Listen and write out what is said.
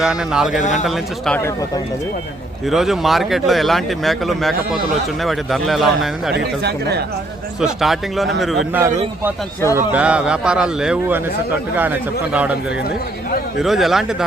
కానీ 4-5 గంటల నుంచి స్టార్ట్ అయిపోతూ ఉంటుంది. ఈరోజు మార్కెట్లో ఎలాంటి మేకలు మేకపోతలు వచ్చి ఉన్నాయి, వాటి ధరలు ఎలా ఉన్నాయని అడిగి తెలుసుకుందాం. సో స్టార్టింగ్లోనే మీరు విన్నారు, సో వ్యాపారాలు లేవు అనేసేటట్టుగా ఆయన చెప్పుకొని రావడం జరిగింది. ఈరోజు ఎలాంటి ధర